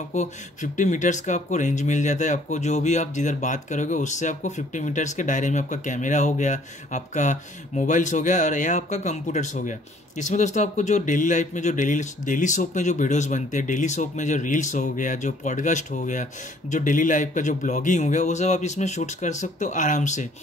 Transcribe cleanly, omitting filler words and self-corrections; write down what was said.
आपको 50 मीटर्स का आपको रेंज मिल जाता है। आपको जो भी आप जिधर बात करोगे उससे आपको 50 मीटर्स के दायरे में आपका कैमरा हो गया, आपका मोबाइल्स हो गया और या आपका कंप्यूटर्स हो गया। इसमें दोस्तों आपको जो डेली लाइफ में जो डेली सोप में जो वीडियोस बनते हैं, डेली सोप में जो रील्स हो गया, जो पॉडकास्ट हो गया, जो डेली लाइफ का जो ब्लॉगिंग हो गया, वो सब आप इसमें शूट्स कर सकते हो आराम से।